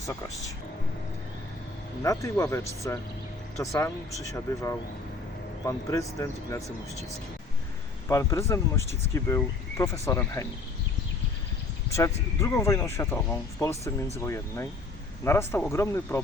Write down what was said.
Wysokości. Na tej ławeczce czasami przysiadywał pan prezydent Ignacy Mościcki. Pan prezydent Mościcki był profesorem chemii. Przed II wojną światową w Polsce międzywojennej narastał ogromny problem.